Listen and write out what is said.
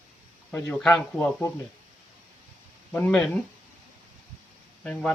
พออยู่ข้างครัวปุ๊บเนี่ย มันเหม็น แมงวัน